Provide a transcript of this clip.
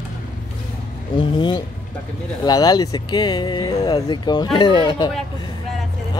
La Dali se queda así como. Ay, no me voy a acostumbrar a hacer eso.